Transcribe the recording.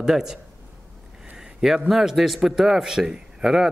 Дать. И однажды испытавший радость.